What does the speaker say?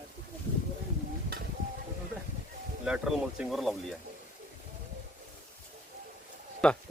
Lateral मल्चिंगवर लावली आहे.